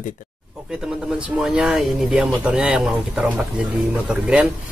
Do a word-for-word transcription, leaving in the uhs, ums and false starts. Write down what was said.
Oke teman-teman semuanya, ini dia motornya yang mau kita rombak jadi motor Grand.